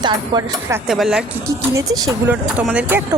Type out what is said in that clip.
তারপর রাত্রেবেলা আর কী কী কিনেছি সেগুলো তোমাদেরকে একটা।